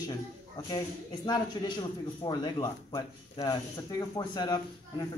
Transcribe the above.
Okay, it's not a traditional figure four leg lock, but it's a figure four setup, and then for